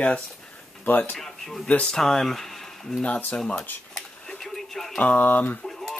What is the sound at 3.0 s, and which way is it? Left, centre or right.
Speech, left.